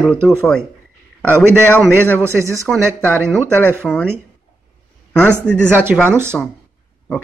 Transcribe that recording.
Bluetooth, olha. O ideal mesmo é vocês desconectarem no telefone antes de desativar no som.